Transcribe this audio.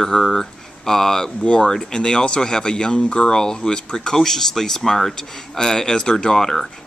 Her ward, and they also have a young girl who is precociously smart as their daughter.